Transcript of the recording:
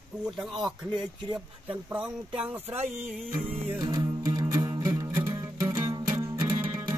គួរទាំងអស់គ្នាជ្រាបទាំងប្រុងទាំងស្រី។